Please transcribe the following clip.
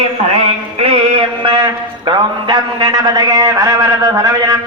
హ్రీం క్లీం గ్రౌం గం గణపతయే వరవరద సర్వజనం.